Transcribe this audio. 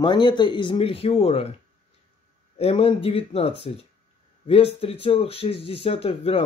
Монета из мельхиора МН-19. Вес 3,6 грамма.